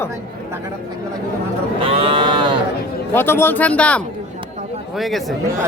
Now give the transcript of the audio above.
কত বলছেন দাম? হয়ে গেছে।